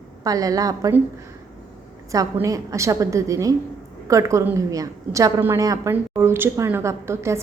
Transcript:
पाल्याला आपण चाकूने अशा पद्धतीने कट करून घेऊया. ज्याप्रमाणे आपण अळूचे पानं कापतो त्याच.